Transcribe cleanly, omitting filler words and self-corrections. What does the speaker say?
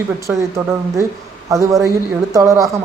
பெற்றதைத் தொடர்ந்து அதுவரையில் எழுத்தாளராக.